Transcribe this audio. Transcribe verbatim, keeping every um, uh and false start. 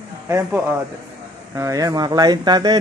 Ayan po, uh, ayan mga client natin.